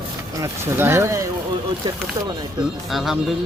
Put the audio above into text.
আচ্ছা, যাই হোক। ও চেক করতে হবে না। আলহামদুলিল্লাহ।